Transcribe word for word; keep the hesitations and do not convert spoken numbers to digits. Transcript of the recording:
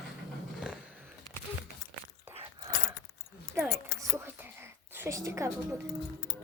Давайте, слухайте, щось цікаве буде.